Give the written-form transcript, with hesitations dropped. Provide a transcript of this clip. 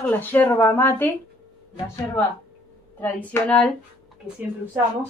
La yerba mate, la yerba tradicional que siempre usamos.